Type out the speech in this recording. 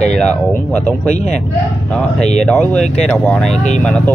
Kỳ là uổng và tốn phí ha. Đó, thì đối với cái đầu bò này khi mà nó tua.